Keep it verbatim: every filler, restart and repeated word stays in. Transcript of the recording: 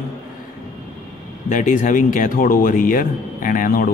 That is having cathode over here and anode.